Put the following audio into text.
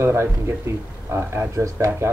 That I can get the address back out.